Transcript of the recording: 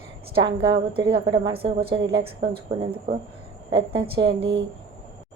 స్ట్రాంగ్గా ఒత్తిడి కాకుండా మనసును కొంచెం రిలాక్స్గా ఉంచుకునేందుకు ప్రయత్నం చేయండి.